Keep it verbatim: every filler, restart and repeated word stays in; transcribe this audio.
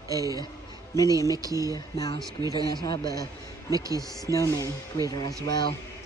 A mini Mickey Mouse greeter, and I have a Mickey Snowman greeter as well.